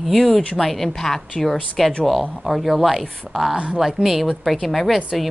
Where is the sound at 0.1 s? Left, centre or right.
Centre.